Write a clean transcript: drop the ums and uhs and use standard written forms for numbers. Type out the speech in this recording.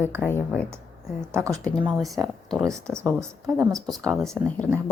Краєвид. Також піднімалися туристи з велосипедами, спускалися на гірних.